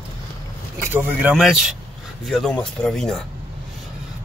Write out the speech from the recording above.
Kto wygra mecz? Wiadoma sprawina.